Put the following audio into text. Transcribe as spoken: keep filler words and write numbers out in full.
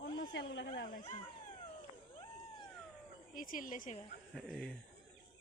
অন্য শিয়ালগুলোকে দাঁড়াইছে, এই চিল্লেছে এবার। এই।